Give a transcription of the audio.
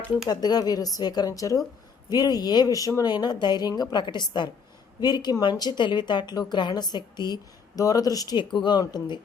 పెద్దగా వీరు స్వీకరించరు. వీరు ఏ విషయమునైనా ధైర్యంగా ప్రకటిస్తారు. వీరికి మంచి తెలివితేటలు, గ్రహణ శక్తి, దూరదృష్టి ఎక్కువగా ఉంటుంది.